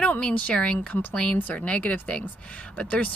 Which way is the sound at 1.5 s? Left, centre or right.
Left.